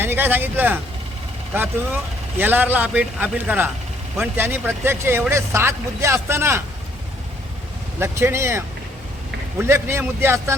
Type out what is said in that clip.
त्यांनी काय सांगितलं का, तुम्ही LRला अपील करा. पण त्यांनी प्रत्यक्ष एवढे 7 मुद्दे असताना, लक्षणीय उल्लेखनीय मुद्दे असताना.